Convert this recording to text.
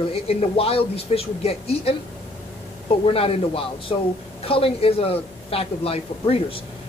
In the wild, these fish would get eaten, but we're not in the wild. So culling is a fact of life for breeders.